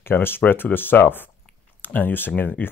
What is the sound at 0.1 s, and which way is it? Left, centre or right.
Speech, left.